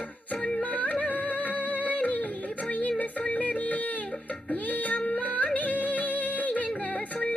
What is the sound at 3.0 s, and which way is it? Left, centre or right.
Music, left.